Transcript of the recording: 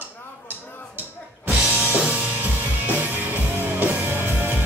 (no speech)